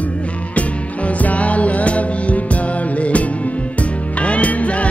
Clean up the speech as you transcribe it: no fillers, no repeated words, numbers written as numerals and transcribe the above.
'Cause I love you, darling, and I.